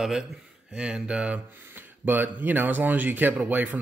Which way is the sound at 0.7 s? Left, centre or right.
Centre.